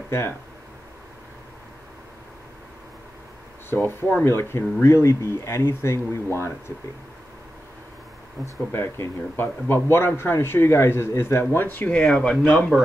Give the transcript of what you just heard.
That. So a formula can really be anything we want it to be. Let's go back in here. But what I'm trying to show you guys is that once you have a number